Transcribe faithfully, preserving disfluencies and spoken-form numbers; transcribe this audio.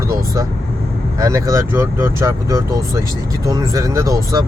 Da olsa, her ne kadar dört çarpı dört olsa, işte iki tonun üzerinde de olsa.